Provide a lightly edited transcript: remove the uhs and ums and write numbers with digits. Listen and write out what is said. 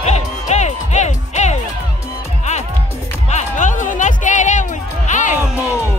Ei, ei, ei, ei. Ai, ai, nós queremos. Ai. Vamos!